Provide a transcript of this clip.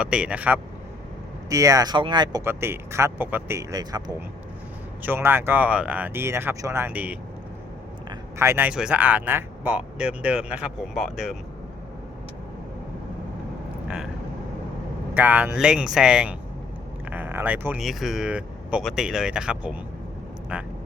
ตินะครับ เกียร์เข้าง่ายปกติคลัตช์ปกติเลยครับผม ช่วงล่างก็ดีนะครับ ช่วงล่างดี ภายในสวยสะอาดนะ เบาะเดิมๆนะครับผมเบาะเดิม การเร่งแซง อะไรพวกนี้คือปกติเลยนะครับผม นะ